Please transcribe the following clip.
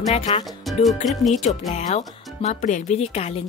แม่คะ ดูคลิปนี้จบแล้ว มาเปลี่ยนวิธีการเลี้ยง